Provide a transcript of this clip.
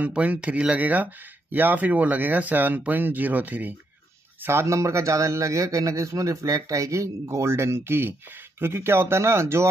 7.3 लगेगा या फिर वो लगेगा 7.03। 7 नंबर का ज़्यादा लगेगा, कहीं ना कहीं इसमें रिफ्लेक्ट आएगी गोल्डन की, क्योंकि क्या होता है ना, जो।